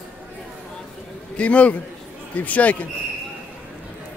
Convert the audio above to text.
Keep moving. Keep shaking.